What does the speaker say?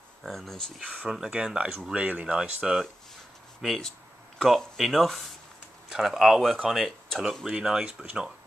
And there's the front again. That is really nice though. I mean, it's got enough kind of artwork on it to look really nice, but it's not